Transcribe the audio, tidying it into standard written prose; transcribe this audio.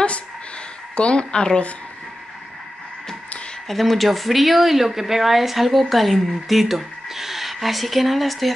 Con arroz. Hace mucho frío y lo que pega es algo calentito. Así que nada, estoy